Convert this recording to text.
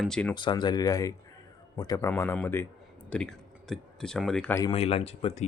नुकसान झालेले आहे मोठ्या प्रमाणामध्ये. तरी त्याच्यामध्ये काही महिलांचे पती.